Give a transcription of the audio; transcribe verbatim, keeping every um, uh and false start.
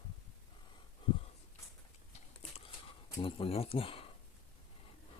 Непонятно.